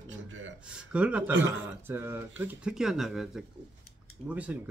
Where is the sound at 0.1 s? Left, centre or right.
Right.